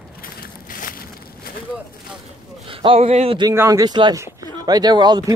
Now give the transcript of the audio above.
Oh, we're gonna do ding dong dish like right there where all the people.